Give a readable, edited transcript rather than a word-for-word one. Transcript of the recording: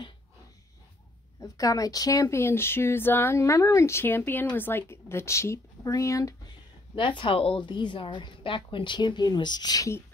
I've got my Champion shoes on. Remember when Champion was like the cheap brand? That's how old these are. Back when Champion was cheap.